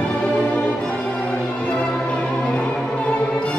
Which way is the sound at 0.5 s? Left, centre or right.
Centre.